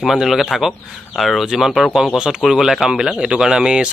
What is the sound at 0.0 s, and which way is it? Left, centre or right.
Speech, centre.